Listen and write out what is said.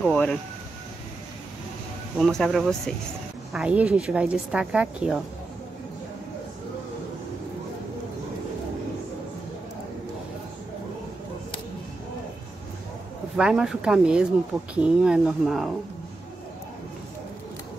Agora. Vou mostrar pra vocês. Aí, a gente vai destacar aqui, ó. Vai machucar mesmo um pouquinho, é normal.